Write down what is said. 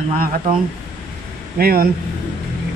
Mga katong, ngayon.